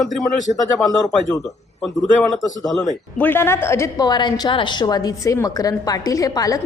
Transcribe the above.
मंत्रिमंडळ शेताच्या बांधावर पाहिजे होतं, पण दुर्दैवानं तसं झालं नाही. बुलडाण्यात अजित पवारांच्या राष्ट्रवादीचे मकरंद पाटील हे पालक.